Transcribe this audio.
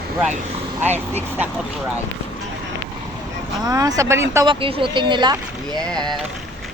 Rice. Ay, 6 sack of rice. Ah, sa Balintawak yung shooting nila? Yes.